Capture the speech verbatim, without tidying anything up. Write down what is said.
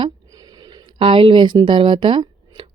Oil వేసిన తర్వాత.